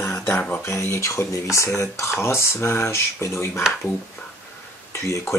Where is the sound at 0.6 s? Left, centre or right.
Left.